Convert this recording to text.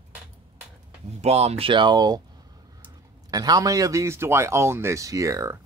Bombshell. And how many of these do I own this year?